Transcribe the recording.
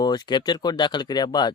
Capture code દાખલ કર્યા બાદ.